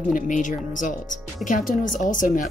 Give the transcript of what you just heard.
Minute major in result. The captain was also met.